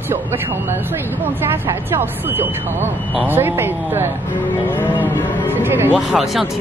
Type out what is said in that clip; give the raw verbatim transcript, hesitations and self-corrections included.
九个城门，所以一共加起来叫四九城。哦，所以北对，哦，是这个。我好像听。